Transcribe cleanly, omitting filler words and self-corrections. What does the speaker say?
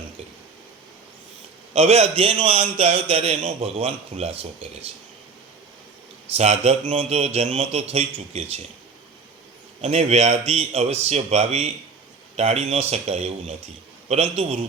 કર્યું. હવે અધ્યાયનો અંત આવ્યો ત્યારે એનો ભગવાન ખુલાસો કરે છે. સાધકનો તો જન્મ તો થઈ ચૂકે છે અને વ્યાધિ અવશ્ય ભાવી, ટાળી ન શકાય એવું નથી, પરંતુ.